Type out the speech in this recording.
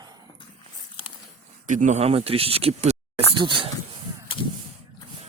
Під ногами трішечки пиздець тут.